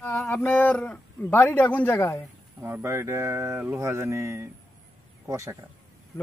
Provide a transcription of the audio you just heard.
আপনার বাড়িটা কোন জায়গায়? আমার বাড়িটা লোহাজানি কশাখা।